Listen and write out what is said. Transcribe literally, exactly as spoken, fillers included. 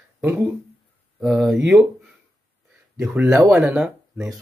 Donc hiyo uh, de hulawana na na.